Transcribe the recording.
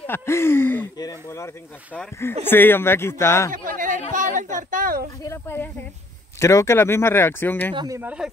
¿Quieren volar sin gastar? Sí, hombre, aquí está. Hay que poner el palo ensartado. Así lo puede hacer. Creo que la misma reacción, ¿eh? La misma reacción.